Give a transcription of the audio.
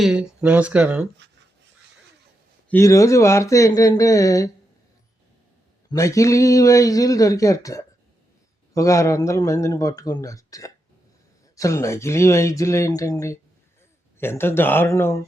నమస్కారం. ఈరోజు వార్త ఏంటంటే, నకిలీ వైద్యులు దొరికారట. ఒక 600 మందిని పట్టుకున్నారట. అసలు నకిలీ వైద్యులు ఏంటండి, ఎంత దారుణం.